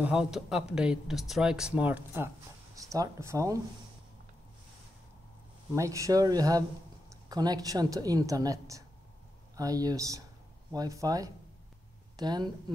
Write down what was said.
How to update the StrikeSmart app. Start the phone. Make sure you have connection to internet. I use Wi-Fi. Then